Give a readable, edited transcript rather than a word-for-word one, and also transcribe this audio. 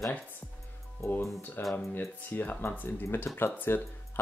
Rechts. Und jetzt hier hat man es in die Mitte platziert.